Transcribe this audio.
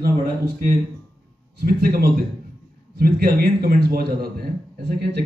इतना बड़ा है, उसके स्मिथ से कम होते हैं। स्मिथ के अगेन कमेंट्स बहुत ज़्यादा होते हैं। ऐसा क्या?